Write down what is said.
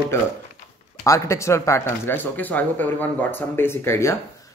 Architectural patterns, guys. Okay, so I hope everyone got some basic idea.